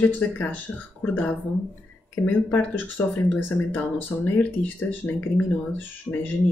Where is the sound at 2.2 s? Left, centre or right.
Left.